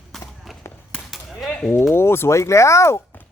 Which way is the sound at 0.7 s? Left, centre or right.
Left.